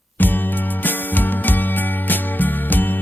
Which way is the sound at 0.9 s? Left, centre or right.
Left.